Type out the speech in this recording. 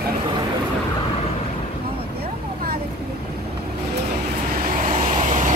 Mau dia mau ada.